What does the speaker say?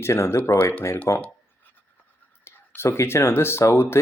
Kitchen வந்து provide பண்ணியிருக்கோம். So kitchen வந்து சவுத்து.